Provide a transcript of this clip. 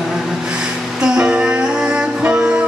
แต่ความ